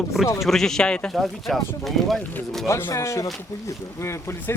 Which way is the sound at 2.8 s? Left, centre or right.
Left.